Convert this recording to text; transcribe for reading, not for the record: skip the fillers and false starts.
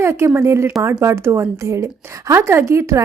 ಯಾಕೆ ಮನೆಯಲ್ಲಿ ಮಾಡಬಾರ್ದು ಅಂತ ಹೇಳಿ. ಹಾಗಾಗಿ ಟ್ರೈ.